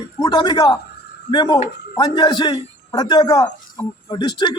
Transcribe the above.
కూటమిగా మేము పనిచేసి ప్రతి ఒక్క డిస్టిక్.